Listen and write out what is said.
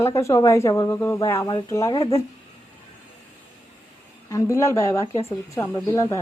এলাকার সবাই এসে বলবো, ভাই আমার একটু লাগাই দেন। আর বিলাল ভাই বাকি আছে বুঝছো, আমরা বিলাল ভাই।